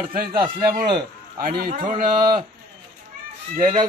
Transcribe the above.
अडचणीत असल्यामुळं आणि इथून गेल्या.